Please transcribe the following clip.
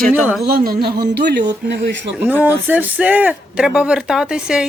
Я там була, але на гондолі от не вийшло покататися. Ну, це все треба вертатися.